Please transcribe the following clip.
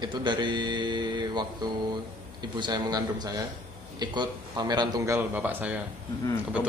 Itu dari waktu ibu saya mengandung saya, ikut pameran tunggal bapak saya.